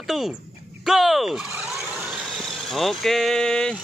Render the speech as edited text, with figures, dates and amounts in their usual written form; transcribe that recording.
1, go. Oke.